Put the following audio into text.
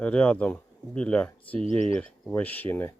Рядом біля цієї вощини.